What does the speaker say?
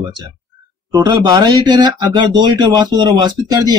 बचा। Total 12 litre है, अगर 2 लीटर वाष्प द्वारा वाष्पित कर दिया।